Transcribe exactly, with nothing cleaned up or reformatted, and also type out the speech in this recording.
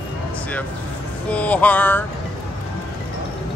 See four.